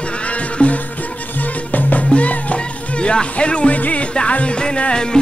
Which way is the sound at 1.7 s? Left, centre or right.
Left.